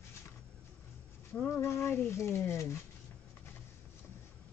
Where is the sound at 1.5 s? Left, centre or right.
Left.